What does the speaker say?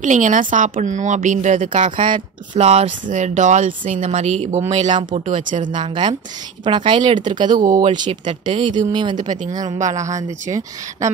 பிள்ளைங்கள்லாம் சாப்பிடணும் அப்படின்றதுக்காக ஃப்ளார்ஸு, டால்ஸு இந்த மாதிரி பொம்மையெல்லாம் போட்டு வச்சுருந்தாங்க. இப்போ நான் கையில் எடுத்திருக்கிறது ஓவல் ஷேப் தட்டு. இதுவுமே வந்து பார்த்திங்கன்னா ரொம்ப அழகாக இருந்துச்சு. நம்ம.